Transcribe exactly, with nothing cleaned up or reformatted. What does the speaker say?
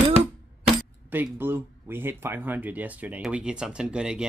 Big Blue. We hit five hundred yesterday. Can we get something good again?